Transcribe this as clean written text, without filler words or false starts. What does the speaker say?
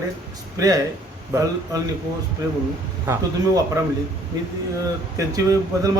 Spray आहे, alnico spray म्हणून, तो तुम्ही वापरा म्हणले. मी त्यांची बदल.